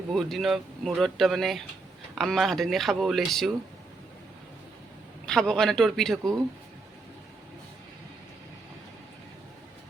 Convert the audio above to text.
বহুত দিনৰ মূৰত তাৰমানে আমাৰ হাতেদি খাব ওলাইছোঁ। খাবৰ কাৰণে তৰপি থাকোঁ।